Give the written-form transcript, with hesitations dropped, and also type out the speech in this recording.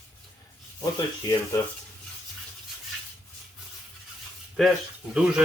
Ото чим-то. Теж дуже.